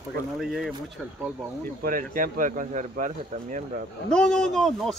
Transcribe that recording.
Para que no le llegue mucho el polvo a uno. Y por el tiempo de conservarse también, ¿verdad? No, no, no, no.